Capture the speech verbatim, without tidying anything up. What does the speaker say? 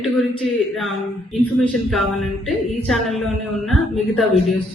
వీటి గురించి ఇన్ఫర్మేషన్ కావాలంటే ఈ ఛానల్లోనే ఉన్న మిగతా వీడియోస్.